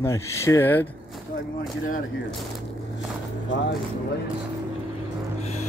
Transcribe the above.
Nice shed. Time you want to get out of here? 5 is the latest.